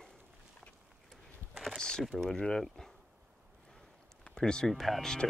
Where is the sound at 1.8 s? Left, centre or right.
Centre.